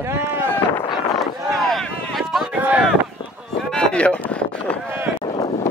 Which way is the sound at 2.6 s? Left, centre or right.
Centre.